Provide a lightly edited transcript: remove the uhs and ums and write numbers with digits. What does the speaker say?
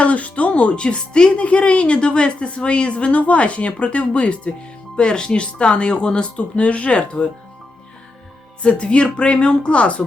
Лиш в тому, чи встигне героїня довести свої звинувачення проти вбивстві, перш ніж стане його наступною жертвою. Це твір преміум класу.